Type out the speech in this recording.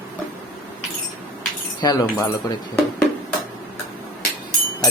খেলো, ভালো করে খেলো।